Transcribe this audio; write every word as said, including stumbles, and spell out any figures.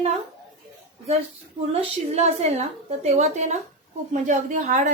ना जर पूर्ण शिजलं असेल ना तर तेव्हा ते ना खूप म्हणजे अगदी हार्ड.